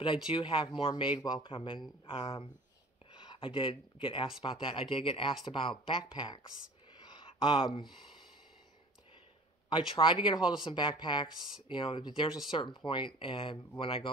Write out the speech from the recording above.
But I do have more Madewell coming. I did get asked about that. I did get asked about backpacks. I tried to get a hold of some backpacks. You know, but there's a certain point, and when I go